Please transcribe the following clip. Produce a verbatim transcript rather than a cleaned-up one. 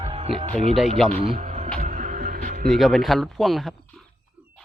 เนี่ยตรงนี้ได้อีกหย่อม นี่ก็เป็นคันรถพ่วงนะครับ